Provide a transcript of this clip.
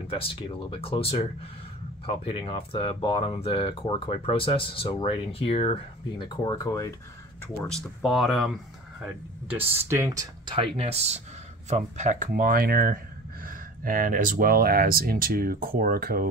Investigate a little bit closer, palpating off the bottom of the coracoid process. So right in here being the coracoid towards the bottom, a distinct tightness from pec minor, and as well as into coraco